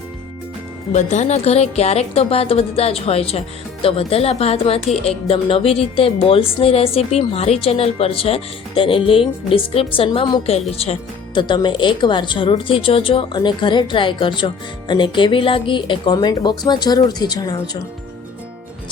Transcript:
બધાના ઘરે ક્યારેક તો ભાત વધતા જ હોય છે, તો વધેલા ભાતમાંથી એકદમ નવી રીતે બોલ્સની રેસીપી મારી ચેનલ પર છે, તેની લિંક ડિસ્ક્રિપ્શનમાં મૂકેલી છે, તો તમે એકવાર જરૂરથી જોજો અને ઘરે ટ્રાય કરજો અને કેવી લાગી એ કોમેન્ટ બોક્સમાં જરૂરથી જણાવજો.